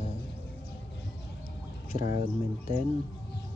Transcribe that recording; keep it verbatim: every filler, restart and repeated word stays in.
ច្រើនមែនទែន។